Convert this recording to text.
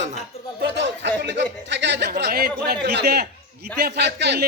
না। তোরা তো ছাত্রলীগ থাকে আছে তোরা। তোরা গীতা পাঠ করলে।